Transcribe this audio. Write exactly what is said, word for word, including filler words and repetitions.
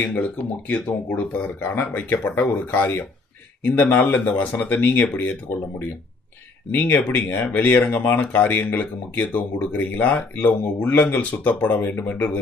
காரியங்களுக்கு முக்கியத்துவம் கொடுப்பதற்கான வைக்கப்பட்ட ஒரு காரியம். இந்த நாளில் இந்த வசனத்தை நீங்கள் எப்படி ஏற்றுக்கொள்ள முடியும்? நீங்கள் எப்படிங்க வெளியரங்கமான காரியங்களுக்கு முக்கியத்துவம் கொடுக்குறீங்களா, இல்லை உங்கள் உள்ளங்கள் சுத்தப்பட வேண்டும் என்று?